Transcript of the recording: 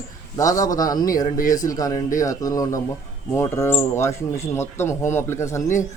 దాదాపు అన్ని 2 ఏసీలు కానివ్వండి, అతనిలో ఉన్న motor, washing machine, మొత్తం హోమ్ అప్లికెన్స్ అన్నీ.